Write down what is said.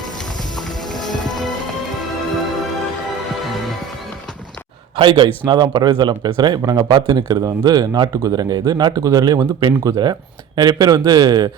Hi guys, நான் தான் பர்வேஸ் ஆலம் பேசுகிறேன். இப்போ நாங்கள் பார்த்து நிற்கிறது வந்து நாட்டு குதிரைங்க. இது நாட்டு குதிரையிலே வந்து பெண் குதிரை. நிறைய பேர் வந்து